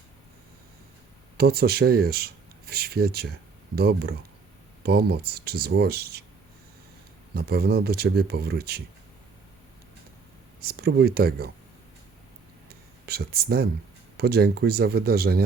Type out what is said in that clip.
To, co siejesz w świecie, dobro, pomoc czy złość, na pewno do ciebie powróci. Spróbuj tego. Przed snem podziękuj za wydarzenia.